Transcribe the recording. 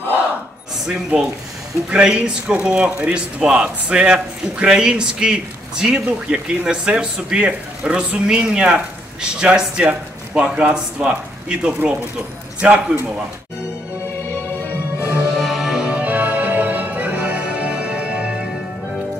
Символ українського Різдва – це український дідух, який несе в собі розуміння щастя, багатства і добробуту. Дякуємо вам!